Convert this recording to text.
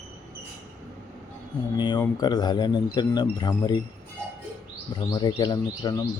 आणि ओंकार झाल्यानंतर न भ्रामरी भ्रामरी केला मित्रांनो.